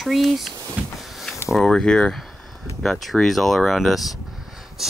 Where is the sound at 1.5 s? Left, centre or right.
Centre.